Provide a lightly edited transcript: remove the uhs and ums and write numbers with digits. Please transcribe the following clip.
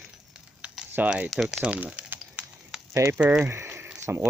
So I took some paper, some oil.